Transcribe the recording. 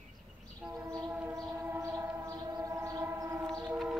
(no speech)